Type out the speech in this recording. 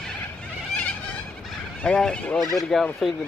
Okay, well, I better go and feed the